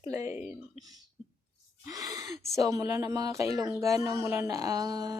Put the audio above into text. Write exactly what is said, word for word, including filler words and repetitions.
Plane. So, mula na mga kailongga, no, mula na ang.